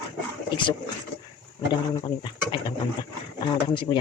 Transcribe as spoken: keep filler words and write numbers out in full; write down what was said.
Egg soup. Madahon ng paminta. Ay, dahon paminta. Ah, dahon sibuyas.